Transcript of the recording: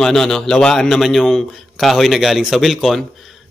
Ano, no, lawaan naman yung kahoy na galing sa Wilcon.